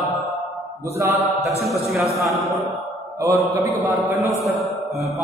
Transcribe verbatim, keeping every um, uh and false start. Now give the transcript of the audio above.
गुजरात, दक्षिण पश्चिमी राजस्थान और और कभी कभार कन्नौज तक।